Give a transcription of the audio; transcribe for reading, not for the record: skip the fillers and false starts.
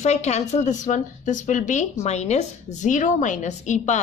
If I cancel this one, this will be minus 0 minus e power.